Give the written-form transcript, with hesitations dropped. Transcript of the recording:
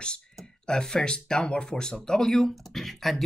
First downward force of W and